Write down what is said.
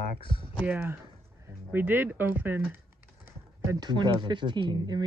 Yeah. We did open a 2015.